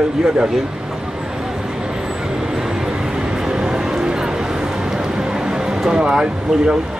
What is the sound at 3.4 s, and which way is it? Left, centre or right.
Music, centre.